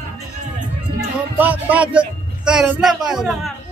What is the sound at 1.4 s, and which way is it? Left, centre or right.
Speech, centre.